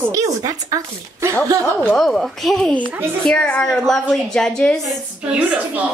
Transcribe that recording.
Ew, that's ugly. Oh, whoa, okay. Here are our lovely judges. It's beautiful.